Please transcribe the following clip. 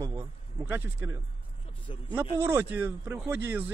Мукачівський район. На повороті, при вході з